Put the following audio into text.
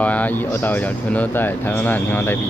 1、2大桥全都在台湾南天台币。